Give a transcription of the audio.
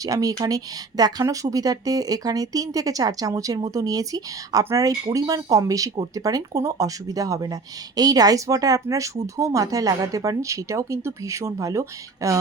আমি এখানে দেখানোর সুবিধার্থে এখানে 3 থেকে 4 চামচের মতো নিয়েছি। আপনারা এই পরিমাণ কম বেশি করতে পারেন, কোনো অসুবিধা হবে না। এই রাইস ওয়াটার আপনারা শুধুও মাথায় লাগাতে পারেন, সেটাও কিন্তু ভীষণ ভালো।